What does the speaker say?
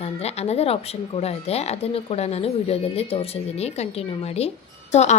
ಅಂದರೆ another option ಕೂಡ ಇದೆ, ಅದನ್ನು ಕೂಡ ನಾನು ವಿಡಿಯೋದಲ್ಲಿ ತೋರಿಸಿದ್ದೀನಿ, ಕಂಟಿನ್ಯೂ ಮಾಡಿ. ಸೊ.